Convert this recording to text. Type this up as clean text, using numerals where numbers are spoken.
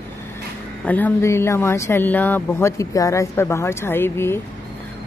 अल्हम्दुलिल्लाह माशाअल्लाह बहुत ही प्यारा इस पर बाहर छाई हुई है।